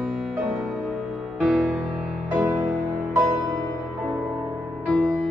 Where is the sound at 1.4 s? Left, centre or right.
Centre.